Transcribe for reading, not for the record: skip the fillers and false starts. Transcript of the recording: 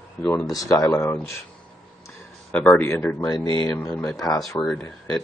I'm going to the Skylounge. I've already entered my name and my password. It